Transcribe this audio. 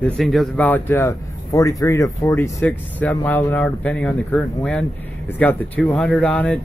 This thing does about 43 to 46, 7 miles an hour, depending on the current wind. It's got the 200 on it.